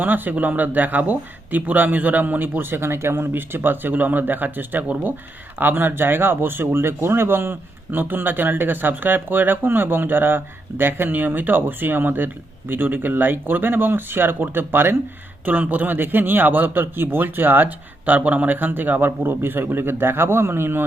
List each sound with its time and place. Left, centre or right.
0.0 s a man's voice: right